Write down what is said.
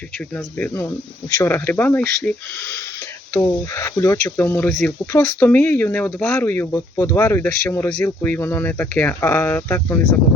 Чуть-чуть ну, вчора гриба знайшли, то в кульочок, то в морозилку. Просто мию, не одварую, бо подварую, да ще в морозилку, і воно не таке. А так вони заморожені.